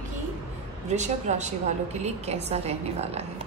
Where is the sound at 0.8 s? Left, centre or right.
Right.